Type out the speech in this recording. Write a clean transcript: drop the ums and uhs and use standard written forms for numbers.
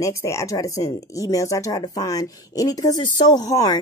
Next day, I try to send emails. I try to find anything because it's so hard.